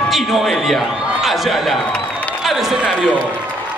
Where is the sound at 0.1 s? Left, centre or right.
Centre.